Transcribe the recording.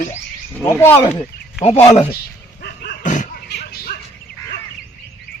ટોપો આવે છે, ટોપો આવે છે.